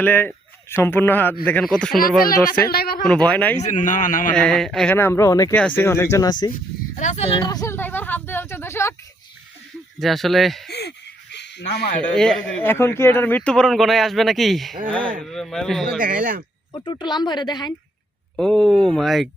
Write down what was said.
সম্পূর্ণ হাত দেখেন কত সুন্দরভাবে ধরছে, কোনো ভয় নাই। না না। এখানে আমরা অনেকে আছি, অনেকজন আছি। রাসেল ড্রাইভার হাত দিয়ে দর্শক। যে আসলে এখন কি এটার মৃত্যুবরণ গণায় আসবে নাকি? দেখাইলাম। একটু একটু লম্বা করে দেখাইন। ও মাই।